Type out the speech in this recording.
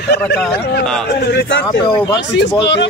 रखा है। हाँ। यहाँ पे over pitch ball थी।